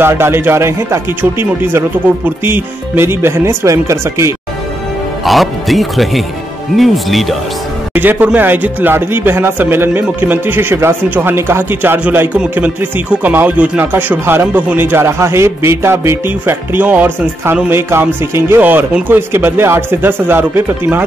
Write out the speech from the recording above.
डाले जा रहे हैं ताकि छोटी मोटी जरूरतों को पूर्ति मेरी बहनें स्वयं कर सके। आप देख रहे हैं न्यूज लीडर्स। विजयपुर में आयोजित लाडली बहना सम्मेलन में मुख्यमंत्री श्री शिवराज सिंह चौहान ने कहा कि 4 जुलाई को मुख्यमंत्री सीखो कमाओ योजना का शुभारंभ होने जा रहा है। बेटा बेटी फैक्ट्रियों और संस्थानों में काम सीखेंगे और उनको इसके बदले 8 से 10 हजार रुपए प्रतिमाह।